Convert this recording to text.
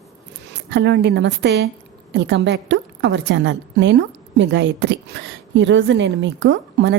Hello అండి, నమస్తే. Welcome back to our channel. నేను మీ గాయత్రి. ఈరోజు నేను మీకు మన